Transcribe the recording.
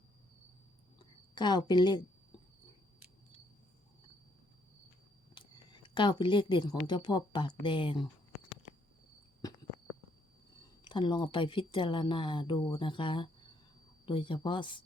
9เป็นเลข 9เป็นเลขเด่นของเจ้าพ่อปากแดง ท่านลองเอาไปพิจารณาดูนะคะ โดยเฉพาะ